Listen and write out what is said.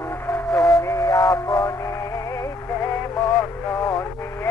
তুমি আপনি মন।